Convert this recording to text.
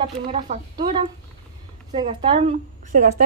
La primera factura se gastaron.